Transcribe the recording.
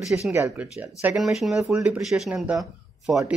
Depreciation calculate చేయాలి. Second machine మీద full depreciation ఎంత? 40.